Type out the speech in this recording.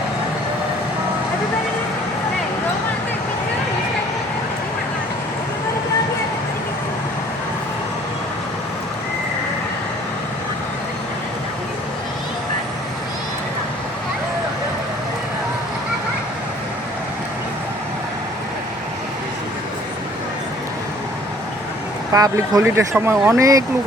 Public holiday সময় অনেক লোক।